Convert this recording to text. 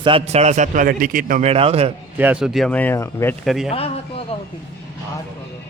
7, 7:30 વાગે ટિકિટનો મેળ આવશે, ત્યાં સુધી અમે અહીંયા વેટ કરીએ.